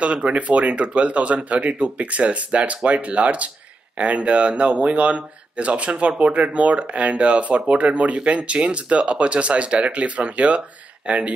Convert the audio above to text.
1024 into 12,032 pixels. That's quite large. And now moving on, there's option for portrait mode, and for portrait mode you can change the aperture size directly from here, and